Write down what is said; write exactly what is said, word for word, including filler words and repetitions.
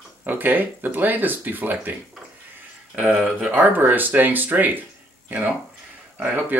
Okay, the blade is deflecting. Uh, the arbor is staying straight, you know. I hope you